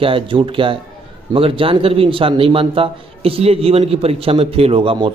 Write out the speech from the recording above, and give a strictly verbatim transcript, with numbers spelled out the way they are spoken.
क्या है, झूठ क्या है, मगर जानकर भी इंसान नहीं मानता, इसलिए जीवन की परीक्षा में फेल होगा मौत।